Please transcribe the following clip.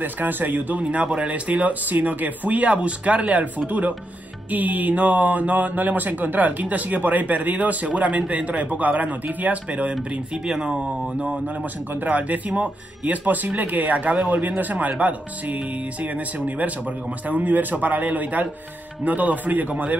Descanso de YouTube ni nada por el estilo, sino que fui a buscarle al futuro y no le hemos encontrado. El quinto sigue por ahí perdido, seguramente dentro de poco habrá noticias, pero en principio no le hemos encontrado al décimo y es posible que acabe volviéndose malvado si sigue en ese universo, porque como está en un universo paralelo y tal, no todo fluye como debe.